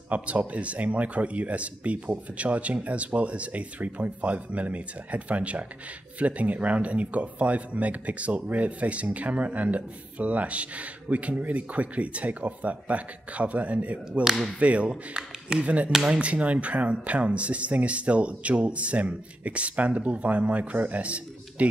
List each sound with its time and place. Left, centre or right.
0.1 s speech: right